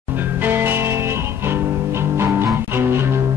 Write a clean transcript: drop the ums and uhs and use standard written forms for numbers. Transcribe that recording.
(no speech)